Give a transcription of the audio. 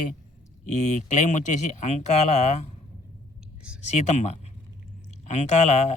ఈ క్లెయిమ్ వచ్చేసి అంకాల సీతమ్మ, అంకాల.